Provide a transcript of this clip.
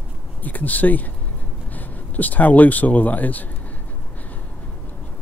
You can see just how loose all of that is.